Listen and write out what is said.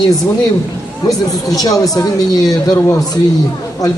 Дзвонив, ми з ним зустрічалися, він мені дарував свій альбом.